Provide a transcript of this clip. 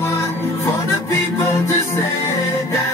For the people to say.